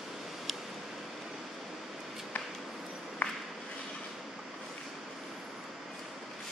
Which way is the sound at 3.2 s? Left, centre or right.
Left.